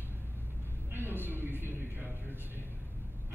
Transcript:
I know some of you feel your jobs are at stake.